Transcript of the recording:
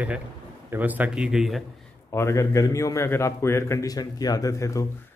है, व्यवस्था की गई है। और अगर गर्मियों में अगर आपको एयर कंडीशन की आदत है तो।